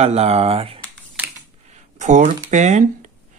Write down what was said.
Color, 4 pen.